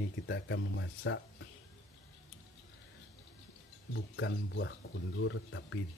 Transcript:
Kita akan memasak bukan buah kundur tapi